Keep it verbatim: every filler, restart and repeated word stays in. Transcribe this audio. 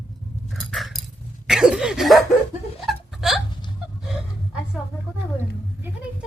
আচ্ছা, আমরা কোথায় বলবো? যেখানে ইচ্ছা।